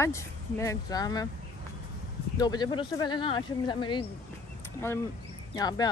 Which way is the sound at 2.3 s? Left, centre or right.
Centre.